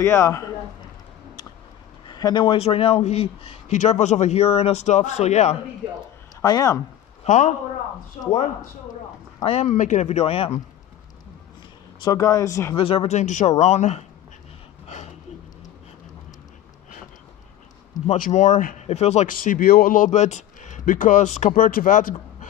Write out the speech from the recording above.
Yeah. Anyways, right now he drives us over here and stuff. So yeah. I am. Huh? What? I am making a video. I am. So guys, there's everything to show around. Much more. It feels like Sibiu a little bit because compared to that,